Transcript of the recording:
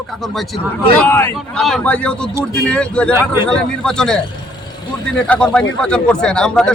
কাকন ভাই ছিল। কাকন ভাই যেহেতু দুর্দিনে 2018 সালের নির্বাচনে দুর্দিনে কাকন ভাই নির্বাচন করছেন, আমরা।